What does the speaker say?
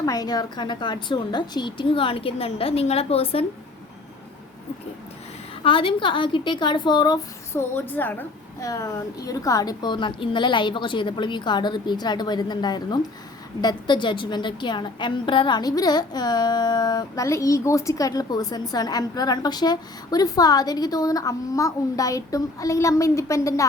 Minor arcana കാർഡ്സും ഉണ്ട്. Cheating കാണിക്കുന്നുണ്ട് നിങ്ങളെ പേഴ്സൺ. ഓക്കെ, ആദ്യം കിട്ടിയ card four of swords ആണ്. ഈ ഒരു കാർഡ് ഇപ്പോൾ ഇന്നലെ ലൈവൊക്കെ ചെയ്തപ്പോഴും ഈ കാർഡ് റിപ്പീറ്റഡ് ആയിട്ട് വരുന്നുണ്ടായിരുന്നു. ഡെത്ത്, ജഡ്ജ്മെന്റ് ഒക്കെയാണ്. എംപ്രർ ആണ്. ഇവർ നല്ല ഈഗോസ്റ്റിക് ആയിട്ടുള്ള പേഴ്സൺസ് ആണ്. എംപ്രർ ആണ്. പക്ഷേ ഒരു ഫാദർ, എനിക്ക് തോന്നുന്നു അമ്മ ഉണ്ടായിട്ടും അല്ലെങ്കിൽ അമ്മ ഇൻഡിപെൻഡന്റ്.